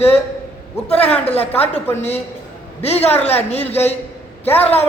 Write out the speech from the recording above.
உத்தரகாண்டில் காட்டுப்பன்னி, பீகாரில் நீல்கை, கேரளாவில்.